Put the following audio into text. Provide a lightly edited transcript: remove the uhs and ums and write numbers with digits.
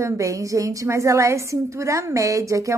Também, gente, mas ela é cintura média, que é